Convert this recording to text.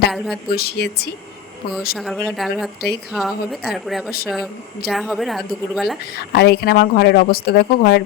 ডাল ভাত বসিয়েছি। তো সকালবেলা ডাল ভাতটাই খাওয়া হবে, তারপরে আবার যা হবে রাত দুপুরবেলা। আর এখানে আমার ঘরের অবস্থা দেখো, ঘরের।